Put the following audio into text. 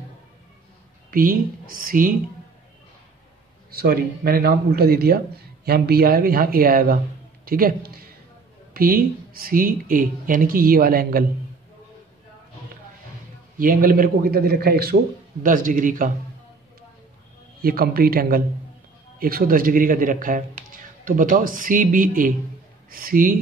PC, sorry मैंने नाम उल्टा दे दिया, यहाँ बी आएगा यहाँ ए आएगा, ठीक है। PCA यानी कि ये वाला एंगल, ये एंगल मेरे को कितना दे रखा है 110 डिग्री का, ये complete angle 110 degree का दे रखा है। तो बताओ CBA,